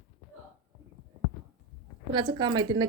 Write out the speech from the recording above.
कुणाचं काम आहे ते.